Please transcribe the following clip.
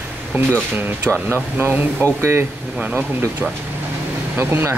Không được chuẩn đâu, nó ok nhưng mà nó không được chuẩn. Nó cũng là.